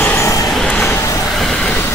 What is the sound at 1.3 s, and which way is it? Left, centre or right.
Vehicle, centre.